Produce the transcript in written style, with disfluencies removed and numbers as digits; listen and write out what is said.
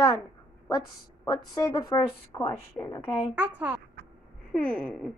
Done. Let's say the first question, okay? Okay.